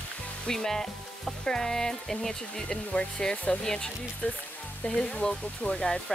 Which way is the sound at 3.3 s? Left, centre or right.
Left.